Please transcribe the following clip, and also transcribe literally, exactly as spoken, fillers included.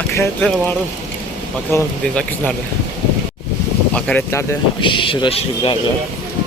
Akaretlere vardım. Bakalım Deniz Akgüz nerede? Akaretler de aşırı aşırı güzel bir yer.